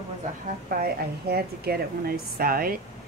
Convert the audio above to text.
Was a hot buy. I had to get it when I saw it.